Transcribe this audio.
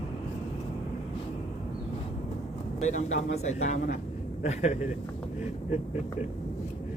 ไปดำๆมาใส่ตามันอ่ะ